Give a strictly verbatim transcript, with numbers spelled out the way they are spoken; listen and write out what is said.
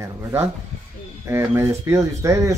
¿Verdad? Sí. Eh, me despido de ustedes.